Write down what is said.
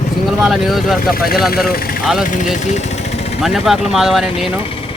సింగనమల నియోజకవర్గ ప్రజలందరూ ఆలోచన చేసి మన్నెపాకల మాధవ్ అనే నేను.